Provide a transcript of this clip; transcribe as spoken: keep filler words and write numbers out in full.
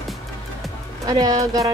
Ada.